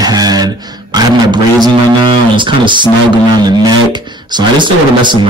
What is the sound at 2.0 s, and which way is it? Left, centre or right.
Speech, centre.